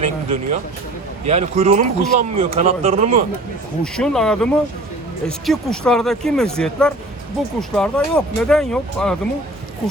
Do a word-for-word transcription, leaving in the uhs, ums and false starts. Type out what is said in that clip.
Renkli dönüyor. Yani kuyruğunu mu kullanmıyor, kanatlarını mı? Kuşun, anladın mı? Eski kuşlardaki meziyetler bu kuşlarda yok. Neden yok, anladın mı?